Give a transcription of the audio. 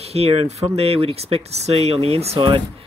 Here, and from there we'd expect to see on the inside.